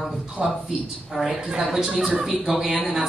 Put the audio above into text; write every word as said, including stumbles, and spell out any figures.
With club feet, all right? Because that, which means her feet go in, and that's